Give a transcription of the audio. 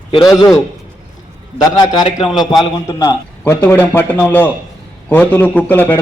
ఈరోజు ధర్నా కార్యక్రమంలో పాల్గొంటున్న కొత్తగూడెం పట్టణంలో కోతులు కుక్కల.